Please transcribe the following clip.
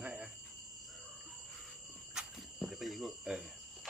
ให้อะ เดี๋ยวไปอีกลูกเออ